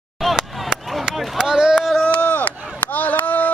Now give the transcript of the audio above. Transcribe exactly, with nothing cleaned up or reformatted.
Allez, alors! Alors!